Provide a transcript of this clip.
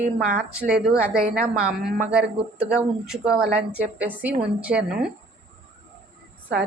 మార్చలేదు, అదైనా మా అమ్మగారి గుర్తుగా ఉంచుకోవాలని చెప్పేసి ఉంచాను. సారీ.